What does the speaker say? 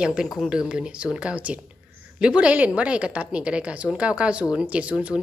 ยังเป็นคงเดิมอยู่เนี่ย 097 หรือผู้ใดเล่นบ่ได้ก็ตัดนี่ก็ได้ค่ะ 0990 700